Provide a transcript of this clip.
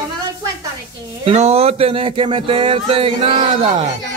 No me doy cuenta de que No tenés que meterte en nada.